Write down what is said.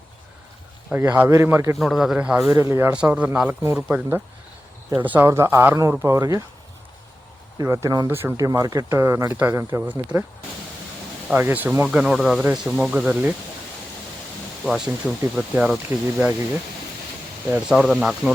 ಹಾಗೆ ಹಾವೇರಿ ಮಾರ್ಕೆಟ್ ನೋಡೋದಾದರೆ, ಹಾವೇರಿಯಲ್ಲಿ 2400 ರೂಪಾಯಿಂದ 2600 ರೂಪಾಯಿವರೆಗೆ ಇವತ್ತಿನ ಒಂದು ಶುಂಠಿ ಮಾರ್ಕೆಟ್ ನಡೀತಾ ಇದೆ ಅಂತ ಹೇಳ್ಬೋದು ಸ್ನೇಹಿತರೆ. ಹಾಗೆ ಶಿವಮೊಗ್ಗ ನೋಡೋದಾದರೆ, ಶಿವಮೊಗ್ಗದಲ್ಲಿ ವಾಷಿಂಗ್ ಶುಂಠಿ ಪ್ರತಿ 60 ಕೆಜಿ ಬ್ಯಾಗಿಗೆ 2400.